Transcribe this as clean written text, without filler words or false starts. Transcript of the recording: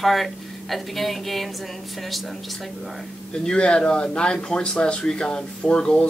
Heart at the beginning of games and finish them just like we are. And you had 9 points last week on 4 goals.